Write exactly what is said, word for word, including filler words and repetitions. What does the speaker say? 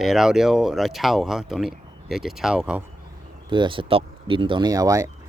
แต่เราเดี๋ยวเราเช่าเขาตรงนี้ เดี๋ยวจะเช่าเขา เพื่อสต็อกดินตรงนี้เอาไว้